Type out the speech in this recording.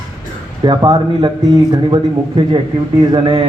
વ્યાપારની લગતી ઘણી બધી મુખ્ય જે એક્ટિવિટીઝ અને